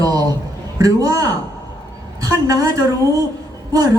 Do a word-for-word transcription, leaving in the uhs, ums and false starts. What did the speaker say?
หรือว่าท่านน้าจะรู้ว่า